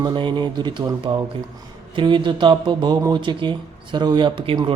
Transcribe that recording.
नयने दुरितवन पावके, त्रिविध ताप भवमोचके, सर्वव्यापके.